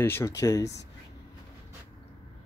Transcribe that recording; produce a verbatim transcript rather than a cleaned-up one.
Special case.